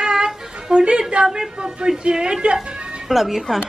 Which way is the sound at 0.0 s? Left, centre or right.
Right.